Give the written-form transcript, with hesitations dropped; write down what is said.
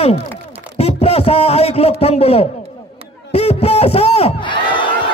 Tiprasa ayuk lokthung bolo. Tiprasa!